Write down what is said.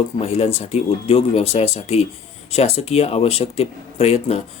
महिलांसाठी उद्योग व्यवसायासाठी शासकीय आवश्यक ते प्रयत्न.